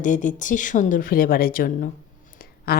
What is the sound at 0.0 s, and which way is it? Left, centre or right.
A woman's voice, left.